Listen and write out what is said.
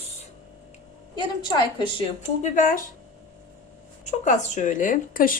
Yarım çay kaşığı pul biber. Çok az şöyle kaşık.